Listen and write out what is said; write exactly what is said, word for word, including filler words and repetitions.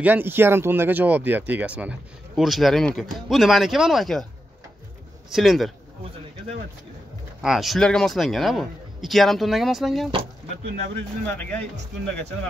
Ikki yarim tonnaga javob deyapti egasi mana. Ko'rishlaring mumkin. Bu nimaniki mana aka? Silindr. O'ziniki, заводской. Ha, shularga moslangan ha bu. Ikki yarim tonnaga moslangan? Bir tonna bir yuz nima qilgan, uch tonnagacha nima.